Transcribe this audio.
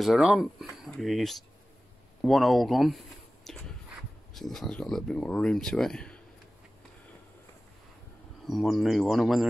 Are on. I've used one old one. So it looks like it's got a little bit more room to it. And one new one. And when they're